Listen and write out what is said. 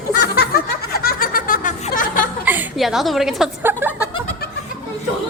야, 나도 모르게 쳤어.